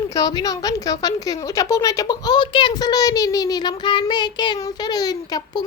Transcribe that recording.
แขวพี่น้อง คันแขวคันแข้ง โอ้ จับพุงหน่อย จับพุง โอ้ แกล้งซะเลย นี่ นี่ นี่ รำคาญแม่แกล้งซะเลย จับพุง